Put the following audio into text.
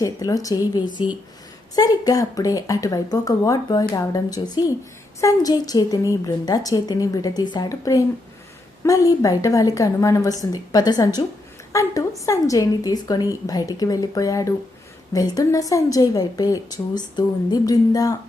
చేతిలో చేయి వేసి. సరిగ్గా అప్పుడే అటువైపు ఒక వార్డ్ బాయ్ రావడం చూసి సంజయ్ చేతిని బృందా చేతిని విడదీశాడు ప్రేమ్. మళ్ళీ బయట వాళ్ళకి అనుమానం వస్తుంది, పద సంజు అంటూ సంజయ్ని తీసుకొని బయటికి వెళ్ళిపోయాడు. వెళ్తున్న సంజయ్ వైపే చూస్తూ ఉంది బృందా.